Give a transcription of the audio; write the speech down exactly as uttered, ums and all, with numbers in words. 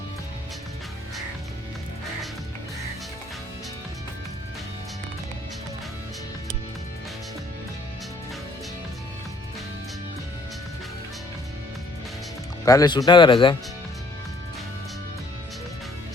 काल शूट नाही करायचा.